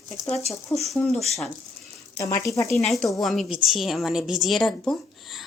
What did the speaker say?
দেখতে পাচ্ছ খুব সুন্দর শাক। তা মাটি ফাটি নাই, তবু আমি বিছিয়ে মানে ভিজিয়ে রাখবো।